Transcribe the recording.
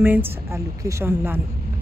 Allocation land.